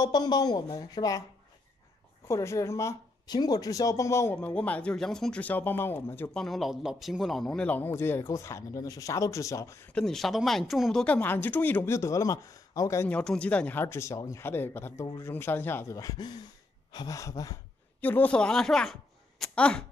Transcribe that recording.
帮帮我们，是吧？或者是什么苹果滞销帮帮我们，我买的就是洋葱滞销帮帮我们，就帮那种老贫困老农，那老农我觉得也够惨的，真的是啥都滞销，真的你啥都卖，你种那么多干嘛？你就种一种不就得了吗？啊，我感觉你要种鸡蛋，你还是滞销，你还得把它都扔山下，对吧？好吧，好吧，又啰嗦完了是吧？啊。